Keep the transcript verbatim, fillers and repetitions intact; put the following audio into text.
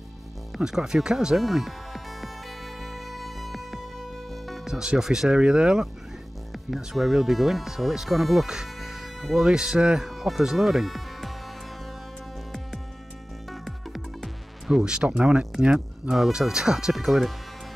There's quite a few cars there, aren't there? That's the office area there, look. I think that's where we'll be going. So let's go and have a look at what this uh, hopper's loading. Oh, stop now, isn't it? Yeah. Oh, it looks like it's typical, isn't it?